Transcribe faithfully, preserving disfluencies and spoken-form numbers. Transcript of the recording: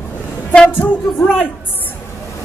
They'll talk of rights.